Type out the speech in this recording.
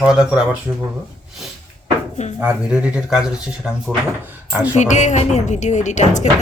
খাওয়া দাওয়া করে আবার শুয়ে পড়বো। আর ভিডিও এডিটের কাজ রয়েছে, সেটা আমি করবো। আর ভিডিও হয়নি, ভিডিও এডিট আজকে।